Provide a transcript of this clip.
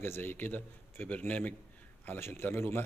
زي كده في برنامج علشان تعملوا.